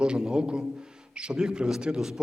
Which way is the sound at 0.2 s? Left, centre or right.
Centre.